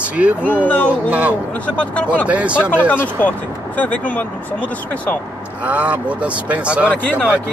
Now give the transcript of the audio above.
Não, você pode colocar no esporte. Você vai ver que não só muda a suspensão. Ah, muda a suspensão. Agora aqui não, aqui.